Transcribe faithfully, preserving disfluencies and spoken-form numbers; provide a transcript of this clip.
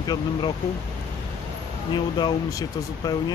Piątym roku. Nie udało mu się to zupełnie.